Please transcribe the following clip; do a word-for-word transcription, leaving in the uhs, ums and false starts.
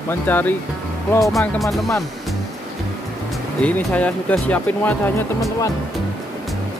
Mencari kelomang teman-teman. Ini saya sudah siapin wadahnya teman-teman.